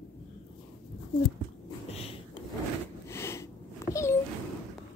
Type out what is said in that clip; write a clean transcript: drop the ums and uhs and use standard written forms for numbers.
Hello.